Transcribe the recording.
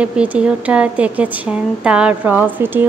ভিডিওটা দেখেছেন তার র ভিডিও।